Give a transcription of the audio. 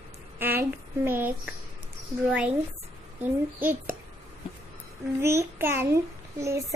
and make drawings in it. We can listen.